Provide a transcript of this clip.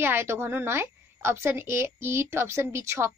আয়তঘন নয়? Option A it, option B ছক।